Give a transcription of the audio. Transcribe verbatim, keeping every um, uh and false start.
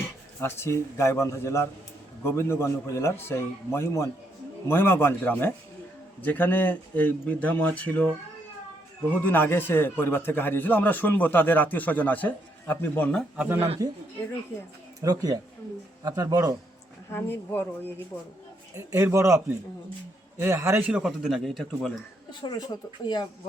আসছি গাইবান্ধা জেলার গোবিন্দগঞ্জ উপজেলার সেই মহিমন মহিমাগঞ্জ গ্রামে, যেখানে এই বৃদ্ধা মা ছিল। বহুদিন আগে সে পরিবার থেকে হারিয়েছিল। আমরা শুনবো, তাদের আত্মীয় স্বজন আছে। আপনি বোন না? আপনার নাম কি? রোকিয়া। আপনার বড়? আমি বড়, এরই বড়। এ- এর বড় আপনি। এ হারিয়েছিল কতদিন আগে, এটা একটু বলেন। ষোলো শত ইয়া।